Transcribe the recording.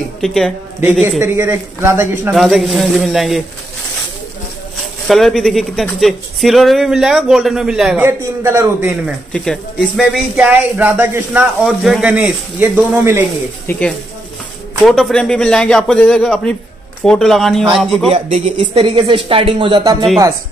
ठीक है, देखिए इस तरीके से राधा कृष्णा जी मिल जाएंगे। कलर भी देखिए कितने अच्छे अच्छे, सिल्वर में भी मिल जाएगा, गोल्डन में मिल जाएगा। ये 3 कलर होते हैं इनमें। ठीक है, इसमें भी क्या है, राधा कृष्णा और जो है गणेश, ये दोनों मिलेंगे। ठीक है, फोटो फ्रेम भी मिल जाएंगे आपको, जैसे अपनी फोटो लगानी हो आपको। देखिए इस तरीके से स्टार्टिंग हो जाता है अपने पास।